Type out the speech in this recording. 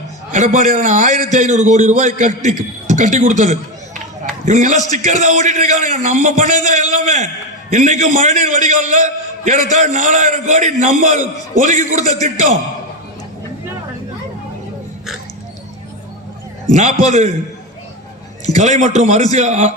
எடப்பாடி 1500 கோடி ரூபாய் கட்டி கொடுத்தது. இவங்க எல்லாம் ஸ்டிக்கர் தான் ஓட்டிட்டு இருக்காங்க. நம்ம பண்ணதான் எல்லாமே. இன்னைக்கும் மழைநீர் வடிகால்ல ஏறத்தாழ 4000 கோடி நம்ம ஒதுக்கி கொடுத்த திட்டம். 40 கலை மற்றும்